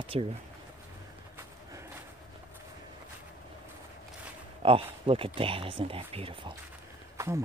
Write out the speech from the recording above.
Through. Oh, look at that. Isn't that beautiful? Oh my.